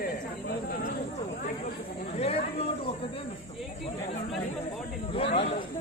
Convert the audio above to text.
టేకు note ఒక్కటే నష్టం.